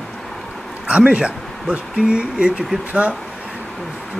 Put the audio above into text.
हमेशा बस्ती ये चिकित्सा।